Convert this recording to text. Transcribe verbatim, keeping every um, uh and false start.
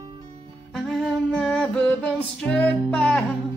I have never been struck by.